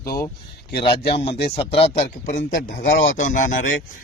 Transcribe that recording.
की राज्यामध्ये 17 तारखेपर्यंत ढगाळ वातावरण राहणार आहे.